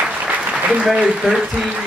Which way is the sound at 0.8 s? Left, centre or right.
Centre.